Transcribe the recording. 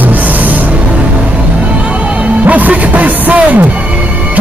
Não fique pensando.